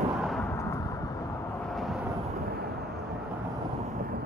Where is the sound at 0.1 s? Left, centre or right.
Centre.